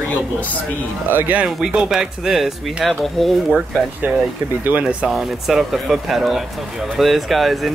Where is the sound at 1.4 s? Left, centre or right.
Centre.